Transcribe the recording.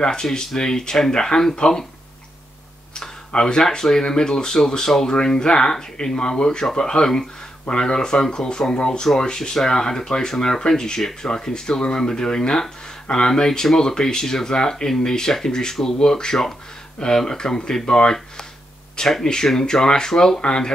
That is the tender hand pump. I was actually in the middle of silver soldering that in my workshop at home when I got a phone call from Rolls-Royce to say I had a place on their apprenticeship, so I can still remember doing that. And I made some other pieces of that in the secondary school workshop, accompanied by technician John Ashwell and